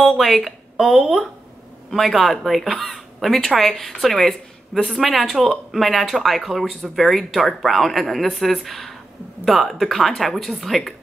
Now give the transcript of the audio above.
Like, oh my god, like, let me try it. So anyways, this is my natural eye color, which is a very dark brown, and then this is the contact, which is like